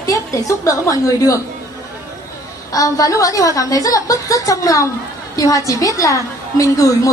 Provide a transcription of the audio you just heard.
Tiếp để giúp đỡ mọi người được. Và lúc đó thì Hòa cảm thấy rất là bứt rứt trong lòng. Thì Hòa chỉ biết là mình gửi một.